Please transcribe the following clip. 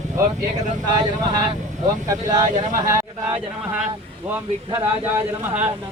ఓం ఏకదంతాయ నమః. ఓం కపిలాయ నమః. కటాయ నమః. ఓం విఘ్నరాజాయ నమః.